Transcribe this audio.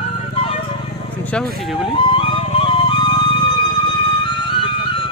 Singsa husi de buli.